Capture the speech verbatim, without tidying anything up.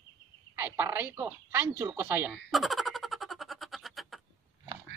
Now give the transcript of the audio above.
Hai, parai ko, hancur ko sayang.